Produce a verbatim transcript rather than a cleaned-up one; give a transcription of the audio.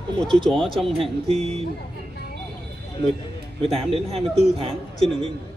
Có một chú chó trong hạng thi mười tám đến hai mươi tư tháng trên đường ring.